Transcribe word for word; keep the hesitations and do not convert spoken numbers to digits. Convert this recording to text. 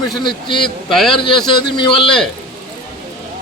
Permission ఇచ్చి తయారు చేసేది మీ వల్లే.